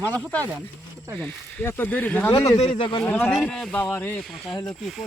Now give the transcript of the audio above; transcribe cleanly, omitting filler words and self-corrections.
মাথা সুতায় দেন, সুতায় দেন। এত দেরি। এত দেরি যে করলেন। বাবা রে, কথা হলো কি?